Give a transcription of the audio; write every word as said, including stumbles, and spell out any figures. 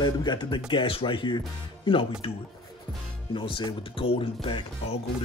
We got the Nagash right here. You know how we do it. You know what I'm saying? With the gold in the back, all gold.